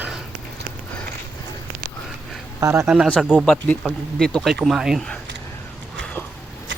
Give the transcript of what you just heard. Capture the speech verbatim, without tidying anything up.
Para ka na sa gubat di, pag dito kay kumain.